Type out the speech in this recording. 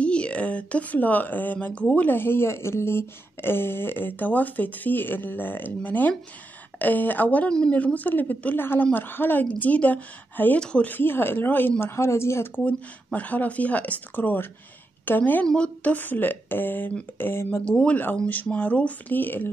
طفلة مجهولة هي اللي توفت في المنام. أولا من الرموز اللي بتدل على مرحلة جديدة هيدخل فيها الرائي، المرحلة دي هتكون مرحلة فيها استقرار. كمان موت طفل مجهول أو مش معروف.